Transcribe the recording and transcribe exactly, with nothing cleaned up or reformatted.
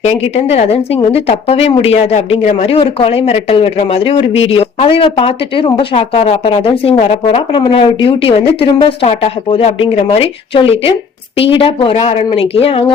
என்கிட்ட இருந்து ரதன் சிங் வந்து தப்பவே முடியாது அப்படிங்கிற மாதிரி ஒரு கொலை மிரட்டல் விடுற மாதிரி ஒரு வீடியோ. அதை இவ பார்த்துட்டு ரொம்ப ஷாக் ஆறா. அப்ப ரதன் சிங் வரப்போறா, அப்ப நம்ம டியூட்டி வந்து திரும்ப ஸ்டார்ட் ஆக போகுது அப்படிங்கிற மாதிரி சொல்லிட்டு ஸ்பீடா போறா அரண்மனைக்கு. அங்க.